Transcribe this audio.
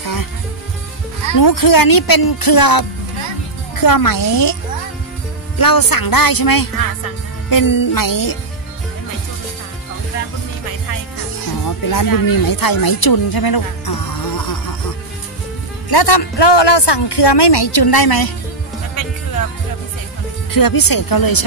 ค่ะ หนูเครือนี่เป็นเครือไหม เราสั่งได้ใช่ไหม ค่ะสั่งได้ เป็นไหม เป็นไหมจุนค่ะของร้านบุญมีไหมไทยค่ะ อ๋อเป็นร้านบุญมีไหมไทยไหมจุนใช่ไหมลูกอ๋อ แล้วถ้าเราสั่งเครือไม่ไหมจุนได้ไหม มันเป็นเครือพิเศษเขาเลย เครือพิเศษเขาเลยใช่